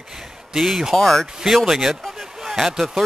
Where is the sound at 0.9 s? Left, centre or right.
Centre.